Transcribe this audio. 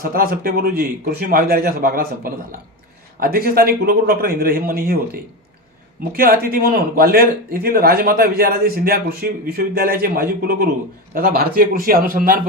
17 September रोजी कृषी महाविद्यालयाच्या सभागृहात संपन्न झाला. अध्यक्षस्थानी कुलगुरू डॉक्टर इंद्र हेमनी हे होते. मुख्य अतिथी म्हणून ग्वाल्हेर येथील राजमाता विजयाराजे सिंधिया कृषी विश्वविद्यालयाचे माजी कुलगुरू तथा भारतीय कृषी अनुसंधान.